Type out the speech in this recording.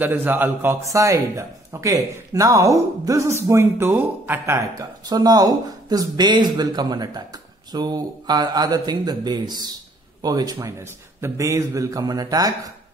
That is the alkoxide. Okay, now this is going to attack. So now this base will come and attack. So other thing, the base, OH minus. The base will come and attack.